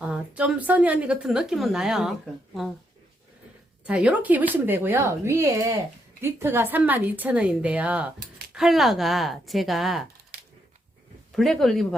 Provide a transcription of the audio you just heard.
좀 써니 언니 같은 느낌은 나요. 그러니까. 자, 요렇게 입으시면 되고요. 위에 니트가 32,000원인데요. 컬러가 제가 블랙을 입어봤.